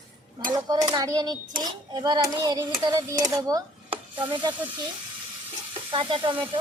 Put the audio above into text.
ভালো করে নাড়িয়ে নিচ্ছি। এবার আমি এর ভিতরে দিয়ে দেবো টমেটো কুচি, কাঁচা টমেটো।